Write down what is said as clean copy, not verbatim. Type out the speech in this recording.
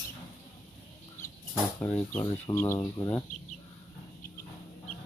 করে করে সুন্দর করে।